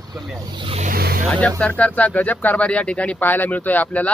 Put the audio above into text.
कमी आहे. भाजप सरकारचा गजब कारभार या ठिकाणी पाहायला मिळतोय आपल्याला.